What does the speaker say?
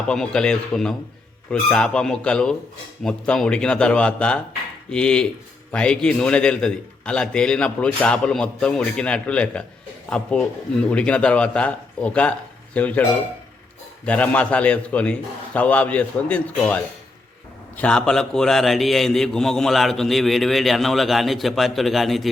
చేప ముక్కలు వేసుకున్నాం. ఇప్పుడు చేప ముక్కలు మొత్తం ఉడికిన తర్వాత ఈ పైకి నూనె తేలుతుంది. అలా తేలినప్పుడు చేపలు మొత్తం ఉడికినట్టు లెక్క. అప్పుడు ఉడికిన తర్వాత ఒక చెంచాడు గరం మసాలా వేసుకొని స్టవ్ ఆఫ్ చేసుకొని దించుకోవాలి. చేపల కూర రెడీ అయింది. గుమగుమలాడుతుంది. వేడివేడి అన్నంలో కానీ చపాతీలు కానీ.